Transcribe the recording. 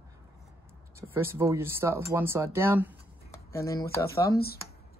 So first of all, you just start with one side down, and then with our thumbs,